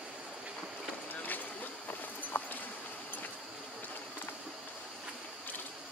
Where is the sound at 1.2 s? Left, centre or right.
Left.